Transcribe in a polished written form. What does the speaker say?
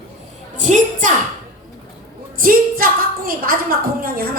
진짜 진짜 깍꿍이 마지막 공연이 하나.